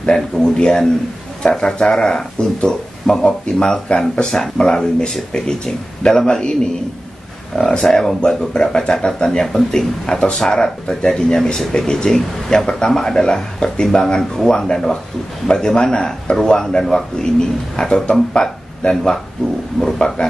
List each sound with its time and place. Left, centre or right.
0.0 s speech: centre